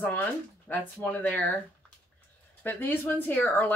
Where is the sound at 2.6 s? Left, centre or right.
Left.